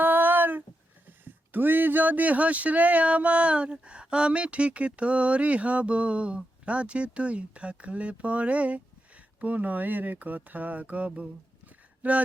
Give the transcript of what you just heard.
তুই যদি হোস রে আমার, আমি ঠিক তোরই হব। রাজি তুই থাকলে পরে প্রণয়ের কথা কব।